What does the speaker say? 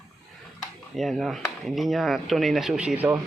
Ayan, no? Hindi niya tunay na susi ito.